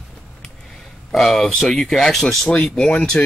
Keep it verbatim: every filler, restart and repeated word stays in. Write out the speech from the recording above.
Uh, so you can actually sleep one, two,